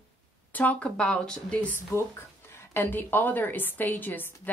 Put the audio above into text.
Talk about this book and the other stages.